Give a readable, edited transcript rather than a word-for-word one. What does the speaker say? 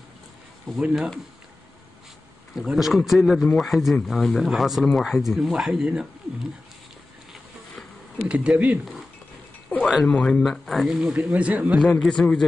وقلنا شكون تي الموحدين، العصر الموحدين؟ الموحدين الكذابين. المهم لا نقيس.